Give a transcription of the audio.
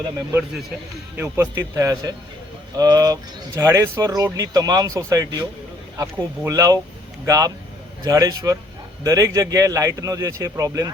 બધા મેમ્બર્સ જે છે એ ઉપસ્થિત થયા છે. ઝાડેશ્વર રોડની તમામ સોસાયટીઓ, આખું ભોલાવ ગામ, ઝાડેશ્વર, દરેક જગ્યાએ લાઇટનો જે છે પ્રોબ્લેમ.